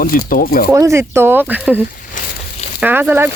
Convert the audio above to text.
นสิตกแล้ว ฝนสิตก สำหรับ